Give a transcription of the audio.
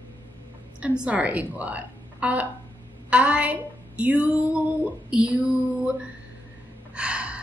I'm sorry, Inglot. You.